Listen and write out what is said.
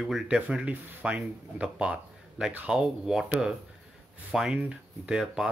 You will definitely find the path, like how water find their path.